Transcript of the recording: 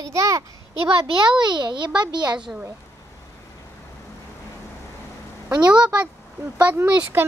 Всегда либо белые, либо бежевые. У него под мышками.